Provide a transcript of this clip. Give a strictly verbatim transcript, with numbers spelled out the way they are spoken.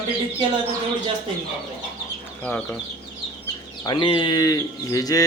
क्वांटिटीत केलं तर तेवढी जास्त इन्कम राहील. हा का? आणि हे जे.